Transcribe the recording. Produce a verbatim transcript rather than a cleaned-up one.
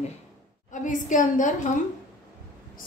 अब इसके अंदर हम।